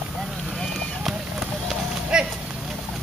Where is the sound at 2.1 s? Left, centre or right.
Centre.